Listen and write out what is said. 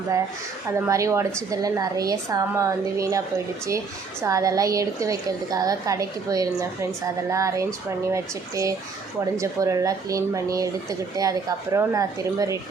அந்த மாதிரி உடச்சதில் நிறைய சாமான் வந்து வீணாக போயிடுச்சு. ஸோ அதெல்லாம் எடுத்து வைக்கிறதுக்காக கடைக்கு போயிருந்தேன் ஃப்ரெண்ட்ஸ். அதெல்லாம் அரேஞ்ச் பண்ணி வச்சுட்டு உடஞ்ச பொருள்லாம் க்ளீன் பண்ணி எடுத்துக்கிட்டு அதுக்கப்புறம் நான் திரும்ப ரிட்டன்.